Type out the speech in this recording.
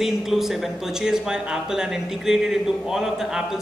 Inclusive and purchased by Apple and integrated into all of the Apple.